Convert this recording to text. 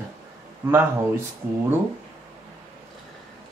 Marrom escuro.